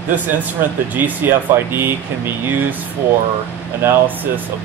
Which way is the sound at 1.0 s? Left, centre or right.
Right.